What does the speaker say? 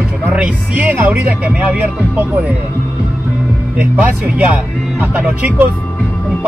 ¿No? Recién ahorita que me ha abierto un poco de espacio ya, hasta los chicos, un